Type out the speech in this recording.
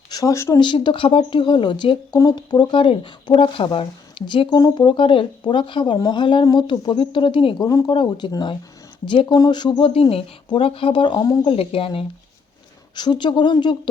ষষ্ঠ নিষিদ্ধ খাবারটি হলো যে কোনো প্রকারের পোড়া খাবার। যে কোনো প্রকারের পোড়া খাবার মহালয়ার মতো পবিত্র দিনে গ্রহণ করা উচিত নয়। যে কোনো শুভ দিনে পোড়া খাবার অমঙ্গল ডেকে আনে। সূর্যগ্রহণযুক্ত।